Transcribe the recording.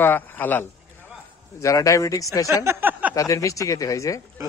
হালাল। যারা diabetics patient তাদের মিষ্টি খেতে হয় যে।